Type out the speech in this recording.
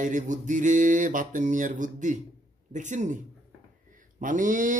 রে বুদ্ধি রে, বাতেন মিয়ার বুদ্ধি দেখছেন নি? মানে।